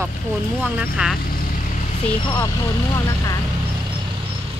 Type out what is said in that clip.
อกโทนม่วงนะคะ สีเขาออกโทนม่วงนะคะ